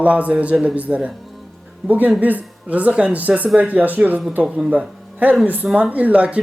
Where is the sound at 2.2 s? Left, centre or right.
Right.